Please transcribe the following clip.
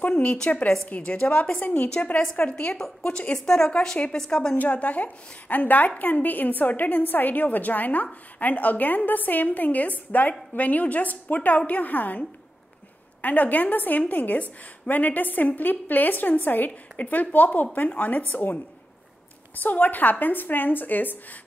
को नीचे प्रेस कीजिए। जब आप इसे नीचे प्रेस करती है तो कुछ इस तरह का शेप इसका बन जाता है and that can be inserted inside your vagina. And again the same thing is that when you just put out your hand, and again the same thing is when it is simply placed inside, it will pop open on its own. So what happens, friends, is